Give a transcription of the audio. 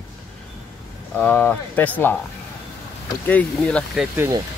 Tesla. Okey, inilah keretanya.